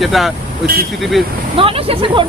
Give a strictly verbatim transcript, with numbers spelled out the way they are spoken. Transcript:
যেটা ওই সিসিটিভির। নাহলে শেষে।